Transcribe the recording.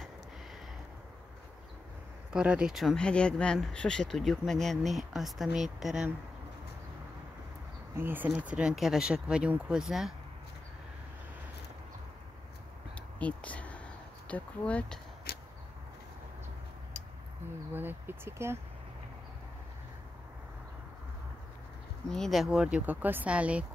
Paradicsom hegyekben sose tudjuk megenni azt, ami itt terem. Egészen egyszerűen kevesek vagyunk hozzá. Itt tök volt. Még van egy picike. Mi ide hordjuk a kaszálékot.